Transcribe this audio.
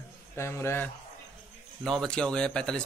Time हो रहा है 9 बज के हो गए 45।